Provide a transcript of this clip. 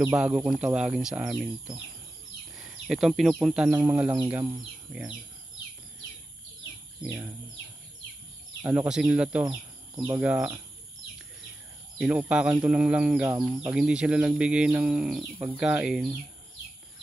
Bago kung tawagin sa amin to. Ito ang pinupunta ng mga langgam. Ayan. Ayan. Ano kasi nila to? Kumbaga, inuupakan to ng langgam. Pag hindi sila nagbigay ng pagkain,